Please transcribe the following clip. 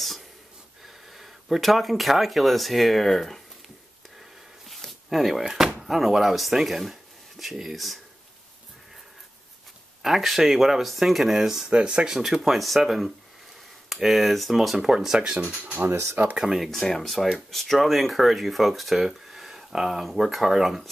We're talking calculus here. Anyway, I don't know what I was thinking. Jeez. Actually, what I was thinking is that section 2.7 is the most important section on this upcoming exam. So I strongly encourage you folks to work hard on